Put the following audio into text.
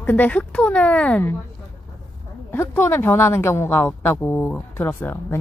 근데 흑토는 변하는 경우가 없다고 들었어요.